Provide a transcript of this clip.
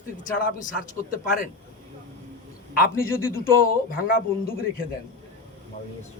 ছাড়া আপনি সার্চ করতে পারেন? আপনি যদি দুটো ভাঙা বন্দুক রেখে দেন।